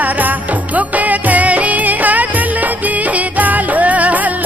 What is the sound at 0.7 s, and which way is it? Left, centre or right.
Music, right.